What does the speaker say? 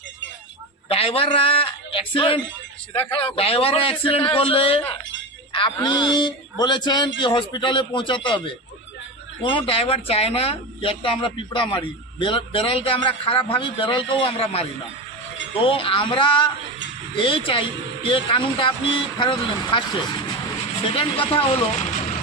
ড্রাইভাররা accident করলে আপনি বলেছেন কি হসপিটালে পৌঁছাতে হবে। কোনো ড্রাইভার চায় না কি একটা আমরা পিঁপড়া মারি, বেড়ালকে আমরা খারাপ ভাবি, বেড়ালকেও আমরা মারি না। তো আমরা এই চাই যে কানুনটা আপনি ফেরত দিন ফার্স্টে। সেকেন্ড কথা হলো।